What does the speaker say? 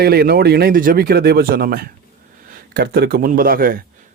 என்னோடு இணைந்து ஜெபிக்கிற தேவ ஜனமே, கர்த்தருக்கு முன்பதாக.